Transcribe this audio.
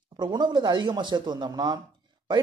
அப்புறம் உணவில் இதை அதிகமாக சேர்த்து வந்தோம்னா.